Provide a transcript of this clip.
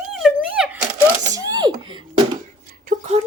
เหรอเนี่ยดูสิ ทุกคน